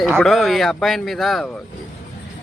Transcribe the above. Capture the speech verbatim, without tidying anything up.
ఇప్పుడు ఈ అబ్బాయిని మీద.